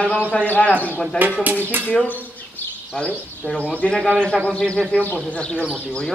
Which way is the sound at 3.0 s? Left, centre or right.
Centre.